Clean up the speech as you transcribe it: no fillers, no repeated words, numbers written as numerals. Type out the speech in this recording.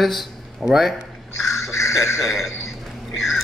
All right?